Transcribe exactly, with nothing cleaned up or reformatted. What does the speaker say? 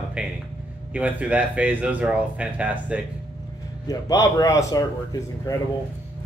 Painting. He went through that phase. Those are all fantastic. Yeah, Bob Ross artwork is incredible.